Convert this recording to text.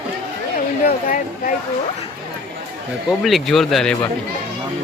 Public જોરદાર હે બાકી.